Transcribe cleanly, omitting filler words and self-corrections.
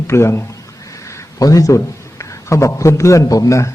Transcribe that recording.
เปลือง ผลที่สุดเขาบอกเพื่อนๆผมนะ